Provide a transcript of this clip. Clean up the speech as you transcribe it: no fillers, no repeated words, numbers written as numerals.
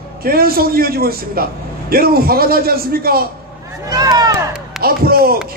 계속 이어지고 있습니다. 여러분 화가 나지 않습니까? 앞으로.